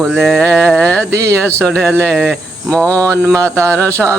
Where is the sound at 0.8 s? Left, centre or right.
Left.